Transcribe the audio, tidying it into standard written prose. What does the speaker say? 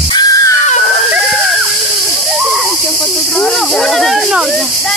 Uno del nord.